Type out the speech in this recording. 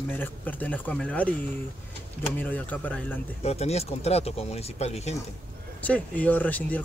Pertenezco a Melgar y yo miro de acá para adelante. Pero tenías contrato con Municipal vigente. Sí, y yo rescindí el